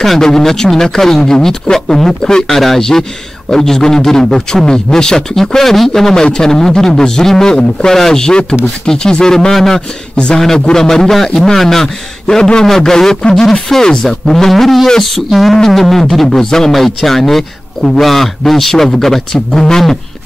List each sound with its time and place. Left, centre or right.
0.0 s a man's voice: centre
9.8 s a man's voice: centre